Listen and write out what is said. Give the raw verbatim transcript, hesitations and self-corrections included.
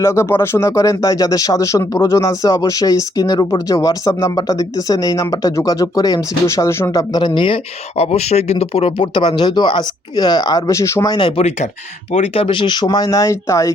লগে পড়াশোনা করেন। তাই যাদের সাজেশন প্রয়োজন আছে, অবশ্যই স্ক্রিনের উপর যে হোয়াটসঅ্যাপ নাম্বারটা দেখতেছেন, এই নাম্বারটা যোগাযোগ করে এমসিকিউ সাজেশনটা আপনারা নিয়ে অবশ্যই কিন্তু পুরো পড়তে পারেন। যেহেতু আজ আর বেশি সময় নাই, পরীক্ষার পরীক্ষার বেশি সময় নাই, তাই।